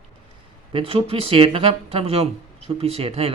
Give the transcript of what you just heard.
เป็นชุดพิเศษนะครับท่านผู้ชมชุดพิเศษให้